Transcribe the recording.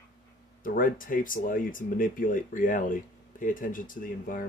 The red tapes allow you to manipulate reality. Pay attention to the environment.